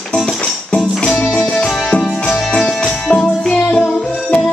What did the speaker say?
Bajo el cielo de